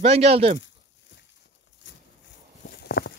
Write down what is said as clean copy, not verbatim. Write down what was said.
Ben geldim.